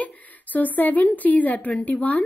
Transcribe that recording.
So 7 3s are 21.